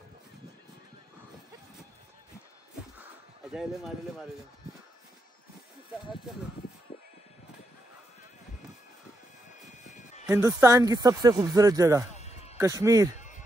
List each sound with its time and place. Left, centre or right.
3.5 s speech: centre
10.2 s speech: centre
12.1 s music: centre
12.5 s speech: centre